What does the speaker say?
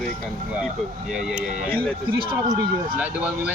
And people. Yeah. 30টা রকম design আছে। Like the one we went.